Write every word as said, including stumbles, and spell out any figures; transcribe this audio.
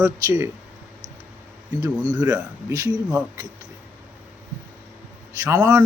হচ্ছে। কিন্তু বন্ধুরা, বেশিরভাগ ক্ষেত্রে সামান্য।